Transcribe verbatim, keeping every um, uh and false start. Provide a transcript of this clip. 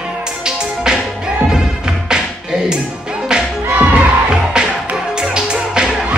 Hey.